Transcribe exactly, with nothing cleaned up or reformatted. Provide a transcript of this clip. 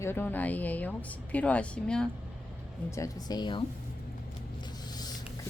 이런 아이예요. 혹시 필요하시면 문자 주세요.